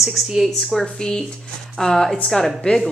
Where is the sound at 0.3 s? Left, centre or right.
Centre.